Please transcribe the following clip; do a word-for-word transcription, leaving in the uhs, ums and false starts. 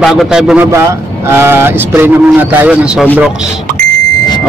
Bago tayo bumaba, uh, spray na muna tayo ng Zonrox.